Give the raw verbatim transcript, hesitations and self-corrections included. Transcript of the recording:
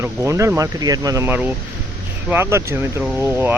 Gondal market યાર્ડમાં તમારું સ્વાગત છે મિત્રો.